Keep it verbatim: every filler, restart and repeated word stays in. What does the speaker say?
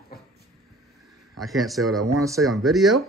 I can't say what I want to say on video.